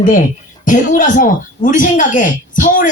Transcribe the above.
대구라서 우리 생각에 서울에.